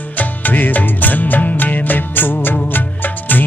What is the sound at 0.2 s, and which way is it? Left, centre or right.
Music, left.